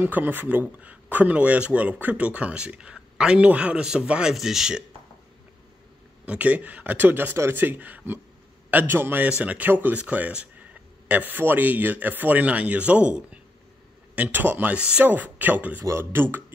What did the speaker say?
I'm coming from the criminal ass world of cryptocurrency. I know how to survive this shit. Okay? I told you I jumped my ass in a calculus class at 49 years old and taught myself calculus. Well, Duke.